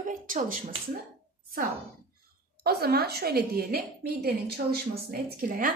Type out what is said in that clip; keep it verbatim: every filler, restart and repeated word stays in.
Ve çalışmasını sağlıyor. O zaman şöyle diyelim, midenin çalışmasını etkileyen